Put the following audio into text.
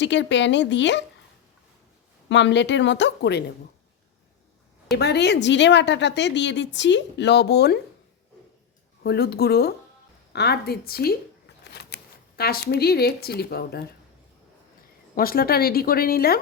ননস্টিকের প্যানে দিয়ে মামলেটের মতো করে নেব। এবারে জিরে বাটাটাতে দিয়ে দিচ্ছি লবণ, হলুদ গুঁড়ো আর দিচ্ছি কাশ্মীরি red chilli powder. মশলাটা রেডি করে নিলাম।